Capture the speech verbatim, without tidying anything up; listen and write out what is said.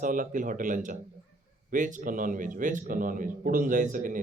लागतील हॉटेलांच्या, व्हेज का non veg, veg का नॉन व्हेज, पुढून जायचं की नाही.